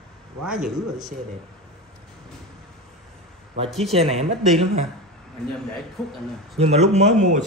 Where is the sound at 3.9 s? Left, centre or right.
Right.